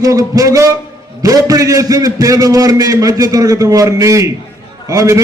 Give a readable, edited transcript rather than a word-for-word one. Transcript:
పోగా దోపిడీ చేసింది పేదవారిని, మధ్యతరగతి వారిని. ఆ విధంగా.